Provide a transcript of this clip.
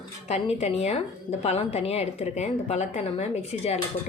தண்ணி தனியாக, இந்த பழம் தனியாக எடுத்திருக்கேன். இந்த பழத்தை நம்ம மிக்சி ஜாரில் போட்டு